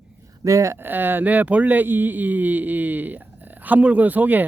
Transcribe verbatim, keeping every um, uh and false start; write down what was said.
네, 에, 네 본래 이, 이, 이 한물근 속에.